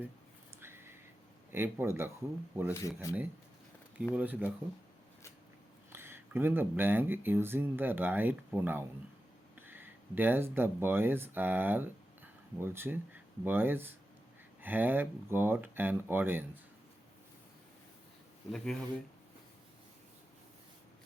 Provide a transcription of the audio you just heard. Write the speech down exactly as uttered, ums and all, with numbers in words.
এরপরে দেখো বলেছে এখানে কি বলেছে দেখো Fill in the blank using the right pronoun. Dash the boys are বলছে boys have got an orange. তাহলে কী হবে?